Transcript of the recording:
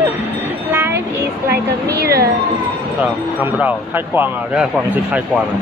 Life is like a mirror。啊，看不到，太光了，这个光是太光了。